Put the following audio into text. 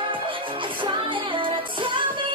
I try and I tell me.